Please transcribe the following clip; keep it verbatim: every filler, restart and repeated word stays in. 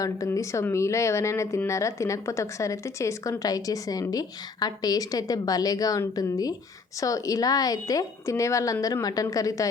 ఉంటుంది. సో మీలో ఎవరైనా తిన్నారా? తినకపోతే ఒకసారి అయితే చేసుకొని ట్రై చేసేయండి. ఆ టేస్ట్ అయితే భలేగా ఉంటుంది. సో ఇలా అయితే తినే వాళ్ళందరూ మటన్ కర్రీతో.